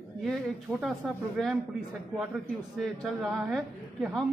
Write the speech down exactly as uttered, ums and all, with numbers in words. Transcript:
ये एक छोटा सा programme police headquarter की उससे चल रहा है कि हम।